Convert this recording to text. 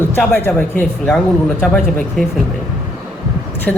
চাবাই চাবাই খেয়ে ফেলবে, আঙ্গুলগুলো চাবাই চাবাই খেয়ে ফেলবে।